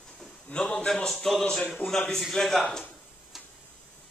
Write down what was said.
No montemos todos en una bicicleta.